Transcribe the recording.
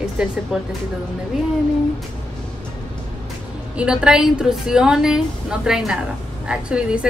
Este es el soportecito donde viene. Y no trae instrucciones, no trae nada. Actually dice.